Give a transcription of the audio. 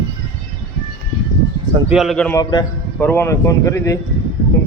અને ત્યાં લગનમાં આપણે ભરવાનો ફોન કરી દઈએ. કેમ.